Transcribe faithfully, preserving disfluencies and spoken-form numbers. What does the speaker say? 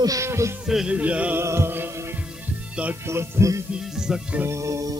Что сеять, так гласит закон.